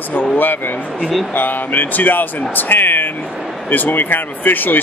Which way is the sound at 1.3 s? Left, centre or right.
Left.